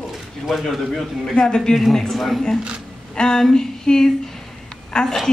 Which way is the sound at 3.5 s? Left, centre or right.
Centre.